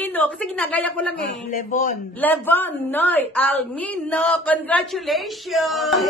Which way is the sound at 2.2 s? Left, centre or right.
Centre.